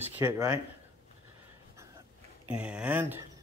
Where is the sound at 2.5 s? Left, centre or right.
Centre.